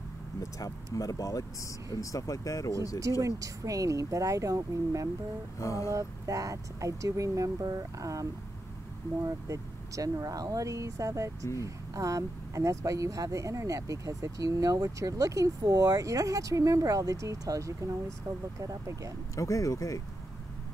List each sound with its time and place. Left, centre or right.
0.4 s speech: left
3.0 s speech: right
5.6 s speech: left
5.9 s speech: right
19.3 s speech: left